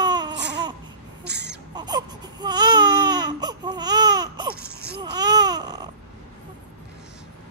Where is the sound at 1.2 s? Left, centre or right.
Right.